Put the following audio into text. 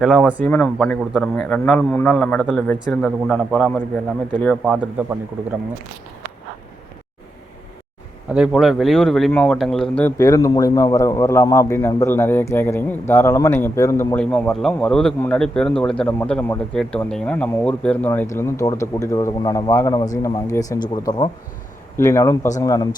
எல்லா வசதியுமே நம்ம பண்ணி கொடுத்துறோமுங்க. 2 நாள் 3 நாள் நம்ம இடத்துல வச்சுருந்ததுக்கு உண்டான பராமரிப்பு எல்லாமே தெளிவாக பார்த்துட்டு தான் பண்ணி கொடுக்குறோமுங்க. அதே போல் வெளியூர் வெளி மாவட்டங்கள்லேருந்து பேருந்து மூலிமா வரலாமா அப்படின்னு நண்பர்கள் நிறைய கேட்குறீங்க. தாராளமாக நீங்கள் பேருந்து மூலிமா வரலாம். வருவதுக்கு முன்னாடி பேருந்து வழித்தடம் மட்டும் நம்மகிட்ட கேட்டு வந்தீங்கன்னா நம்ம ஊர் பேருந்து நிலையத்திலேருந்து தோட்டத்தை கூட்டிகிட்டு வரதுக்கு உண்டான வாகன வசதி நம்ம அங்கேயே செஞ்சு கொடுத்துட்றோம். இல்லைனாலும் பசங்களை அனுப்பிச்சு.